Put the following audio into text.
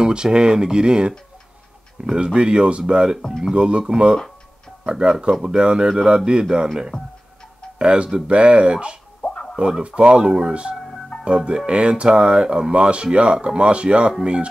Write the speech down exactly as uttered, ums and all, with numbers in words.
With your hand to get in. There's videos about it. You can go look them up. I got a couple down there that I did down there. As the badge of the followers of the anti-Amashiach. Amashiach means